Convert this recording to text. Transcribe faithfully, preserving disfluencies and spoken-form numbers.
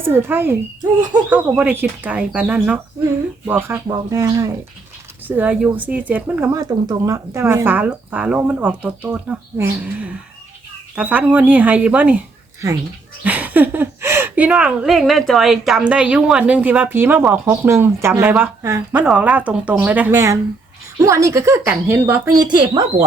ซื้อไทย เขาก็บ่ได้คิดไกลปานนั้นเนาะ อืม บอกคักบอกแน่ให้เสืออายุสี่เจ็ดมันก็มาตรงๆเนาะแต่ว่าฝาฝาโลงมันออกโตดๆเนาะ แม่นค่ะ แต่ฟันงวดนี้ให้อีกบ่นี่ ให้ พี่น้องเลขหน้าจอยจำได้อยุ่งวดหนึงที่ว่าผีมาบอกหกหนึ่งจำได้ปะ ค่ะ มันออกล่าตรงๆเลยเด้อ แม่นงวดนี้ก็คือกันเห็นบ่พระเทพมาบ